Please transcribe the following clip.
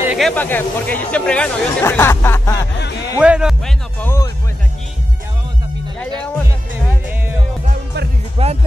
Dejé porque yo siempre gano, yo siempre gano. Bueno, Paul, pues aquí ya vamos a finalizar Ya llegamos al final del video. Un participante.